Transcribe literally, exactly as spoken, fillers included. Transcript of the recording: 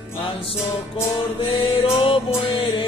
Manso cordero muere.